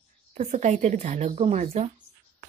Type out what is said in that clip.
तसं काहीतरी झालं गं माझं.